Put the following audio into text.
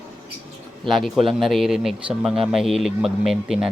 Lagi ko lang naririnig sa mga mahilig mag-maintenance.